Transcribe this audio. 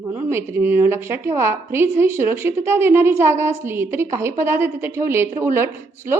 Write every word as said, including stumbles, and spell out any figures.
म्हणून मैत्रिणींनो, लक्षात ठेवा, फ्रीज ही सुरक्षितता देणारी जागा असली तरी काही पदार्थ तिथे ठेवले तर उलट स्लो.